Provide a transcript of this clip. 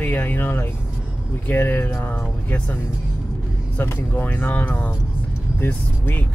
You know, like we get it, we get something going on this week.